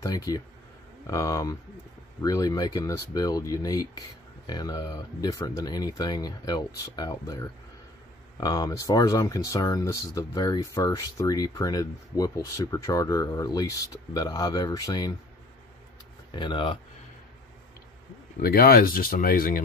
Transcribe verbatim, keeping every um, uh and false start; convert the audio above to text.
Thank you. Um, really making this build unique and uh, different than anything else out there. Um, as far as I'm concerned, this is the very first three D printed Whipple supercharger, or at least that I've ever seen. And uh, the guy is just amazing in